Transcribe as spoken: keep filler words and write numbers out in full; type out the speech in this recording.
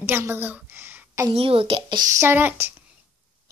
down below and you will get a shout out.